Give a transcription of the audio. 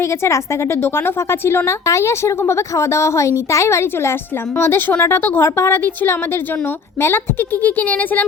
হয়ে গেছে, রাস্তাঘাটের দোকানও ফাঁকা ছিল না, তাই আর সেরকম ভাবে খাওয়া দাওয়া হয়নি, তাই বাড়ি চলে আসলাম। আমাদের সোনাটা তো ঘর পাহারা দিচ্ছিল আমাদের জন্য। মেলার থেকে কি কি কিনে এনেছিলাম।